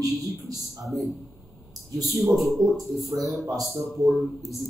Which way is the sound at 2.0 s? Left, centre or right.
Centre.